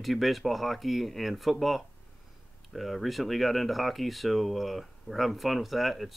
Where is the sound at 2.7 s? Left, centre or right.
Centre.